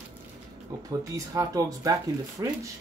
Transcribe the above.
We'll put these hot dogs back in the fridge.